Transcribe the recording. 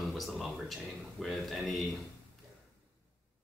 Was the longer chain with any.